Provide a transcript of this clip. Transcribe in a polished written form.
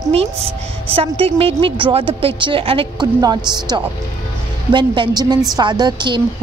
Means something made me draw the picture and I could not stop. When Benjamin's father came